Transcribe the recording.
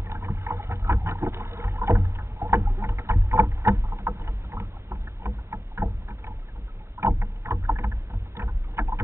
(no speech)